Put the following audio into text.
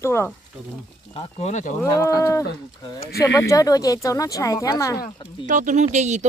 Tu rồi. Cá cửa nó chỗ mà cá. Chưa bao giờ đua dây cho nó chạy thế mà. Cho tôi không chơi gì.